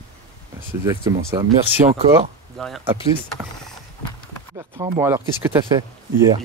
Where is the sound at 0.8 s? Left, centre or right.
Centre.